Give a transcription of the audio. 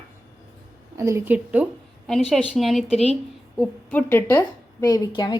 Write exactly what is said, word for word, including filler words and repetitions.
അതിലേക്ക് ഇട്ടു. അതിന് ശേഷം ഞാൻ ഇത്തിരി ഉപ്പിട്ടിട്ട് വേവിക്കാൻ.